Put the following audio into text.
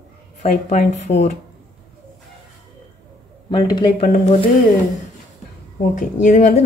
5.4 multiply பண்ணும்போது okay, இது வந்து.